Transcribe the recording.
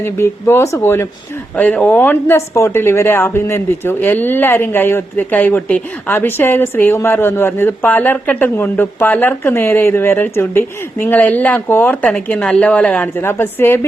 Big boss പോലും on the സ്പോട്ടിൽ ഇവരെ അഭിനന്ദിച്ചു. എല്ലാവരും കൈകൊട്ടി. അഭിഷേക് ശ്രീകുമാർ എന്ന് പറഞ്ഞത് പലർക്കെട്ടും കൊണ്ട് പലർക്ക് നേരെ ഇത് വിരൽ ചൂണ്ടി നിങ്ങളെല്ലാം കോർത്തിണക്കി നല്ലപോലെ കാണിച്ചത്. അപ്പൊ സെബി.